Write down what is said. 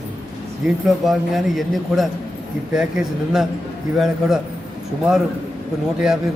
దీంట్లో భాగంగానే ఇవన్నీ కూడా ఈ ప్యాకేజ్ నిన్న ఈవేళ కూడా సుమారు 150.